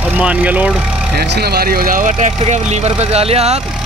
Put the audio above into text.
अब मान गया लोड। टेंशन भारी हो जाओगा ट्रैक्टर का, लीवर पे जा लिया हाथ।